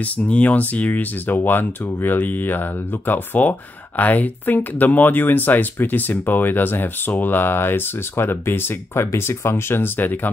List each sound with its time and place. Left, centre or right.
0.0 s speech: left
1.2 s speech: left